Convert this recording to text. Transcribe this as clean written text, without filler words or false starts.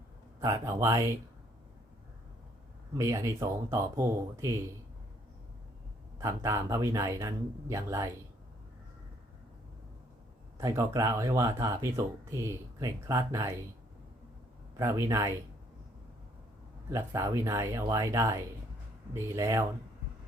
ตรัสเอาไว้ มีอานิสงส์ต่อผู้ที่ ทำตามพระวินัยนั้นอย่างไร ท่านก็กล่าวไว้ว่าถ้าภิกษุที่เคร่งครัดใน พระวินัย รักษาวินัยเอาไว้ได้ ดีแล้ว